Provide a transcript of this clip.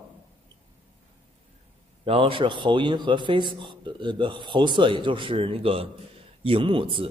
然后是喉音和非喉塞，也就是那个影母字。